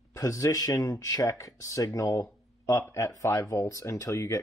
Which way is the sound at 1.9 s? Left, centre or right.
Left.